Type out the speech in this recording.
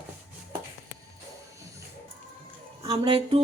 আমরা একটু।